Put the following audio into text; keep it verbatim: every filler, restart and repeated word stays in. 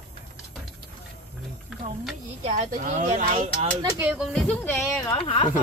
Thùng cái gì trời, tự nhiên giờ này nó kêu con đi xuống ghe rồi hả?